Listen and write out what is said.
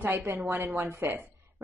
Type in 1 1/5.